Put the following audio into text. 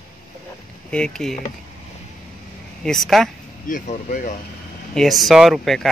एक ही है। इसका ये 100 रुपये का। ये 100 रुपये का।